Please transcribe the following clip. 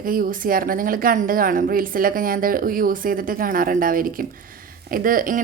Use ചെയ്യാറുണ്ട്. നിങ്ങൾ കണ്ട് കാണും, റീൽസിലൊക്കെ ഞാൻ ഇത് യൂസ് ചെയ്തിട്ട് കാണാറുണ്ടാവുമായിരിക്കും. ഇത് ഇങ്ങനെ.